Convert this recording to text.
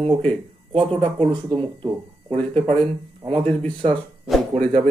কতটা কলুষিত মুক্ত করে যেতে পারেন। আমাদের বিশ্বাস উনি করে যাবেন।